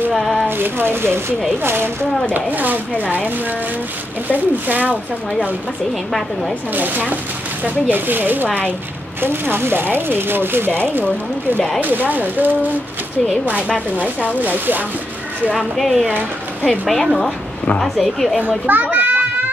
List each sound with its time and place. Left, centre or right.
0.1 s a sound: centre
0.5 s speech: right
2.3 s speech: right
4.3 s speech: right
6.7 s speech: right
11.8 s speech: right
13.9 s speech: right
15.5 s a woman's voice: centre
18.7 s children playing: right